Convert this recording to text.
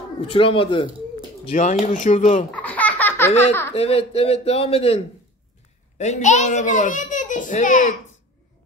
Uçuramadı. Cihangir uçurdu. Evet, evet, evet, devam edin. En güzel arabalar. De düştü. Evet.